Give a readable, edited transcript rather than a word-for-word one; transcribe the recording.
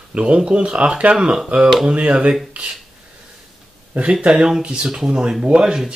De rencontre à Arkham, on est avec Rita Yang qui se trouve dans les bois. Je vais